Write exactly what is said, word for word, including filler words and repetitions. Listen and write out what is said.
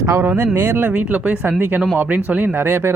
அவர் வந்து நேரில் வீட்டில் போய் சந்திக்கணும் அப்படின்னு சொல்லி நிறைய பேர்.